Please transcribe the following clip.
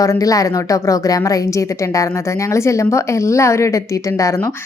റെസ്റ്റോറൻറ്റിലായിരുന്നു കേട്ടോ programme arrange ചെയ്തിട്ടുണ്ടായിരുന്നത്. ഞങ്ങൾ ചെല്ലുമ്പോൾ എല്ലാവരും ഇവിടെ എത്തിയിട്ടുണ്ടായിരുന്നു.